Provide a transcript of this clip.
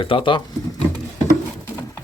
Frittata.